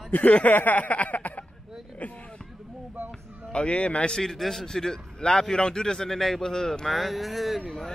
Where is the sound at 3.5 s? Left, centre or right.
Left.